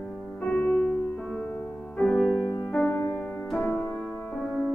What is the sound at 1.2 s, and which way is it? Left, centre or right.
Music, centre.